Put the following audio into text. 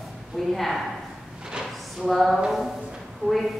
We have slow, quick.